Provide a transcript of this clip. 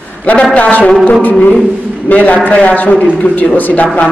L'adaptation continue, mais la création d'une culture aussi d'apprentissage.